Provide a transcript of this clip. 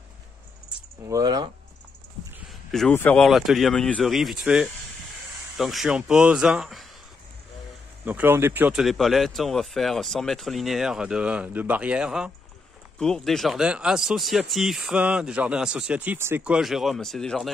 Voilà. Puis je vais vous faire voir l'atelier à menuiserie vite fait. Tant que je suis en pause. Donc là, on dépiote des palettes. On va faire 100 mètres linéaires de barrières pour des jardins associatifs. Des jardins associatifs, c'est quoi, Jérôme? C'est des jardins